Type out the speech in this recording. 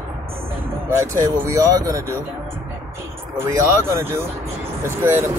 But I tell you what we are going to do. What we are going to do is go ahead and